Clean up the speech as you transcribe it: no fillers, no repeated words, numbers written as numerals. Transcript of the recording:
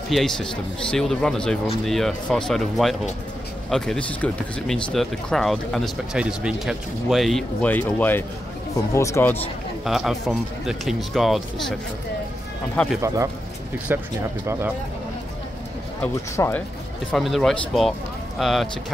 PA system. See all the runners over on the far side of Whitehall. Okay, this is good because it means that the crowd and the spectators are being kept way, way away from Horse Guards and from the King's Guard, etc. I'm happy about that. Exceptionally happy about that. I will try, if I'm in the right spot, to